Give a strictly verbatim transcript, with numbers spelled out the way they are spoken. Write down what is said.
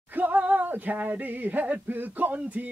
ขอแค่ได้เฮ็ดเพื่อคนที่